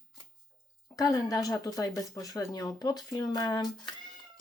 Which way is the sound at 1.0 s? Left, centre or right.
Left.